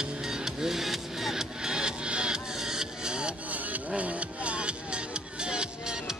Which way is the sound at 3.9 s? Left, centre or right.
Right.